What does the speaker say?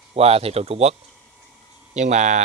qua thị trường Trung Quốc. Nhưng mà